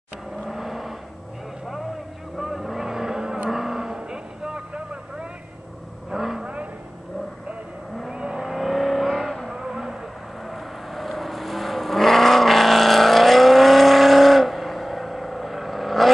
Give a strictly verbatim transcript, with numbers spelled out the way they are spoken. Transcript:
The following two cars are going to get run. H-Stock number three, John Wright, and D S.